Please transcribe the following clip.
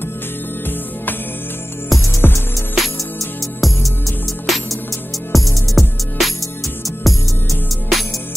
(no speech)